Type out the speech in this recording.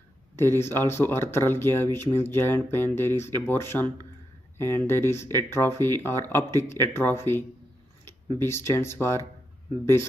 There is also arthralgia, which means joint pain. There is abortion, and there is atrophy or optic atrophy. B stands for basal.